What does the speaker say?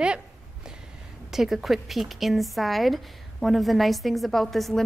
Take a quick peek inside. One of the nice things about this